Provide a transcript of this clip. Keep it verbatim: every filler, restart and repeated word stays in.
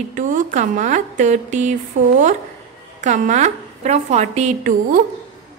Two comma thirty four comma அப்புறம் forty two.